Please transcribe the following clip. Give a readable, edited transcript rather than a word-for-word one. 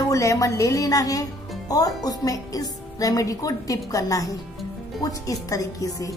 वो लेमन ले लेना है और उसमें इस रेमेडी को डिप करना है कुछ इस तरीके से।